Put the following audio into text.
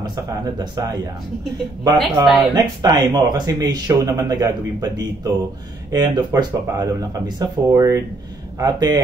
Sa Canada, sayang. But Next time. Next time, oh, kasi may show naman na gagawin pa dito. And of course, papaalam lang kami sa Ford. Ate,